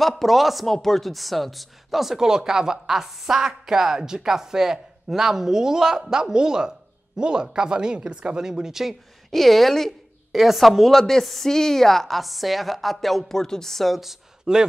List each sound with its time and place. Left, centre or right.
0.0 s a woman's voice: centre
9.3 s a woman's voice: centre
14.4 s speech: centre